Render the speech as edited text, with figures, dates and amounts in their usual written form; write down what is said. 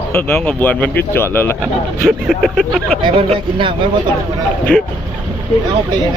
น้องขบวนมันก็จอดแล้วล่ะ ไอ้เพิ่นแวะกินน้ำไว้บ่ต้องนะเอาไป